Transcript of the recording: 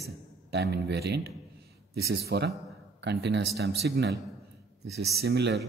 Time invariant. This is for a continuous time signal. This is similar.